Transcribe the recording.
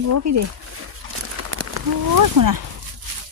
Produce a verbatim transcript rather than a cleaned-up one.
โอ้พี่ดิ โอ้ยคุณน่ะ